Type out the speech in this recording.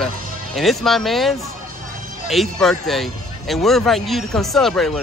And it's my man's 8th birthday, and we're inviting you to come celebrate with